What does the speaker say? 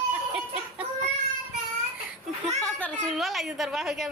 তার চুল লাইছে তোর বাপে।